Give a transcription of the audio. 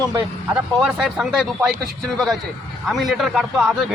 मुंबई. आता पवार साहेब सांगतायत, उपायुक्त शिक्षण विभागाचे, आम्ही लेटर काढतो, आजच.